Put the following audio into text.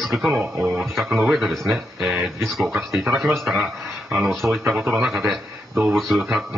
スクとの比較の上でですね、リスクを冒していただきましたが、そういったことの中で、動物